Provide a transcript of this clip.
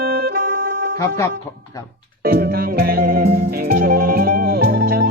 ครับครับครับ เส้นทางแบ่งแห่งโชคชะ